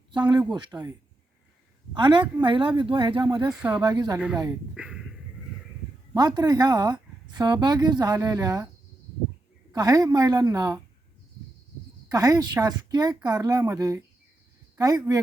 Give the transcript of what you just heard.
चांगली गोष्ट आहे. अनेक महिला विधवा ह्याच्यामध्ये सहभागी झालेल्या आहेत. मात्र ह्या सहभागी झालेल्या काही महिलांना काही शासकीय कार्यालयामध्ये काही.